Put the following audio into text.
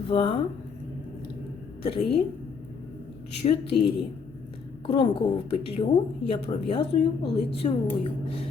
2, 3, 4. Кромкову петлю я пров'язую лицьовою.